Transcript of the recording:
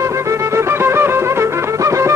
(no speech)